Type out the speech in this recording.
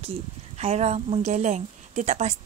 Haira menggeleng. Dia tak pasti.